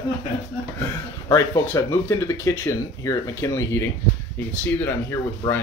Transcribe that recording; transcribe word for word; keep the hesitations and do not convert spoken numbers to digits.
All right, folks, I've moved into the kitchen here at McKinley Heating. You can see that I'm here with Brian.